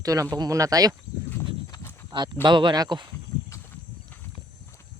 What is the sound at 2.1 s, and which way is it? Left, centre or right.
Speech, right.